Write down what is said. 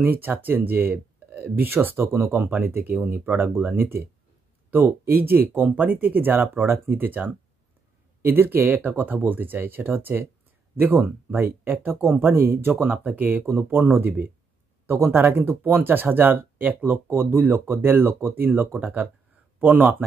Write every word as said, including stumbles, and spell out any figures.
উনি চাচ্ছেন যে বিশ্বস্ত কোনো কোম্পানি থেকে উনি প্রোডাক্টগুলো নিতে। তো এই যে কোম্পানি থেকে যারা প্রোডাক্ট নিতে চান, এদেরকে একটা কথা বলতে চাই, সেটা হচ্ছে দেখুন ভাই, একটা কোম্পানি যখন আপনাকে কোনো পণ্য দিবে তখন তারা কিন্তু পঞ্চাশ হাজার, এক লক্ষ, দুই লক্ষ, দেড় লক্ষ, তিন লক্ষ টাকার পণ্য আপনাকে।